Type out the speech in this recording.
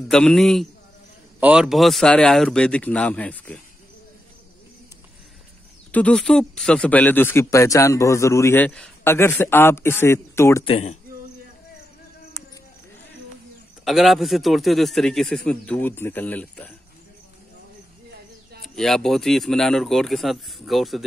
दमनी और बहुत सारे आयुर्वेदिक नाम हैं इसके। तो दोस्तों, सबसे पहले तो इसकी पहचान बहुत जरूरी है। अगर से आप इसे तोड़ते हैं, अगर आप इसे तोड़ते हैं तो इस तरीके से इसमें दूध निकलने लगता है। ये आप बहुत ही इत्मीनान और गौर के साथ गौर से।